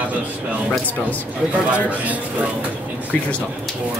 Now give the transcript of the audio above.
Red spells. Creatures help.